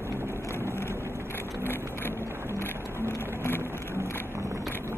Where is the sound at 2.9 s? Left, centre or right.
Left.